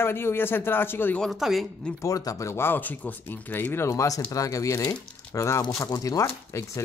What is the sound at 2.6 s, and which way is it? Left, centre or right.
Speech, left.